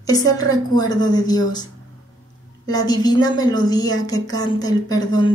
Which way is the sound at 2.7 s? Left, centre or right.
Centre.